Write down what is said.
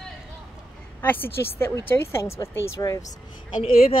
I suggest that we do things with these roofs. And urban.